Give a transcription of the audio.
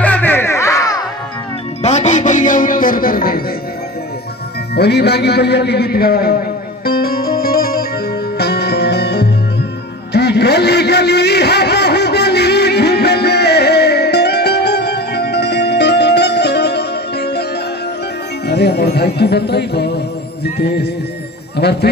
बागी बलिया उत्तर प्रदेश, वही बागी बलिया के गीत गवाई कि गली गली है बाहुबली घूमले। अरे हमर भाई तू बताइब जितेश हमार।